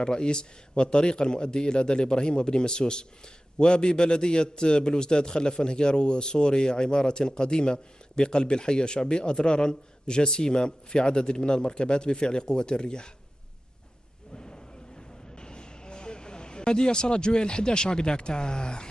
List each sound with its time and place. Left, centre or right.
0.0 s a man's voice: left
14.3 s a sound: left
15.3 s speech: left